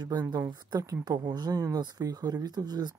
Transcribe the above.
Będą w takim położeniu na swoich orbitach, że